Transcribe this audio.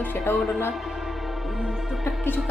সেটাও হলো না। টুকটাক কিছু।